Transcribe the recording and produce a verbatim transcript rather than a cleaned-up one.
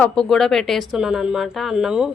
పప్పు కూడా పెట్టేస్తున్నాను అనమాట అన్నము.